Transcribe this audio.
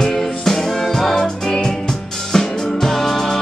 You still love me tomorrow?